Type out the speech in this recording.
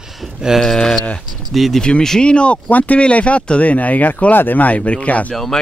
di Fiumicino. Quante vele hai fatto te? Ne hai calcolate mai per caso? Non abbiamo mai.